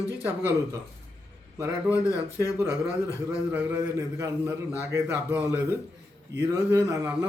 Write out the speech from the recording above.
చెప్పగలుగుతాం. మరి అటువంటిది ఎంతసేపు రఘురాజు రఘురాజు రఘురాజు అని ఎందుకు అంటున్నారు? నాకైతే అర్థం అవ్వలేదు. ఈరోజు నన్ను అన్న.